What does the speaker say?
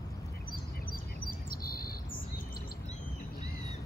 (no speech)